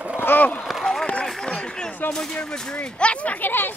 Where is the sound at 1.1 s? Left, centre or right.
Centre.